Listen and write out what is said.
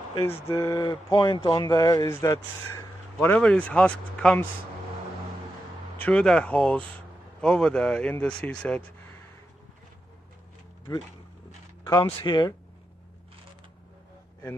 Is the point on there is that whatever is husked comes through that holes over there in the sieve set, comes here in